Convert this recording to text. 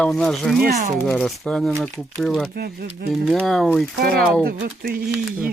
У нас же Мяу. гостя зараз. Таня накупила і мяу, і кау. Порадувати її.